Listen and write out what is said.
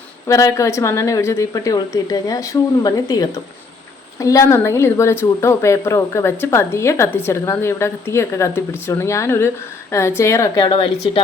വിറകൊക്കെ വെച്ച് മണ്ണെണ്ണ ഒഴിച്ച് തീപ്പെട്ടി കൊളുത്തിയിട്ട് കഴിഞ്ഞാൽ ഷൂന്നും പറഞ്ഞ് തീ കത്തും. ഇല്ലാന്നുണ്ടെങ്കിൽ ഇതുപോലെ ചൂട്ടോ പേപ്പറോ ഒക്കെ വെച്ച് പതിയെ കത്തിച്ചെടുക്കണം. അത് ഇവിടെ തീയൊക്കെ കത്തി പിടിച്ചോണ്ട് ഞാനൊരു ചെയറൊക്കെ അവിടെ വലിച്ചിട്ട്.